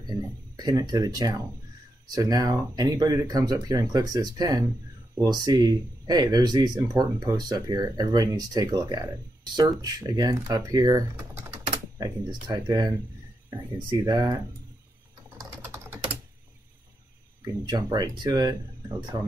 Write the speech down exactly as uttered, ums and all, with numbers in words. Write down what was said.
And pin it to the channel. So now anybody that comes up here and clicks this pin will see, hey, there's these important posts up here. Everybody needs to take a look at it. Search, again, up here, I can just type in and I can see that. I can jump right to it. It'll tell me.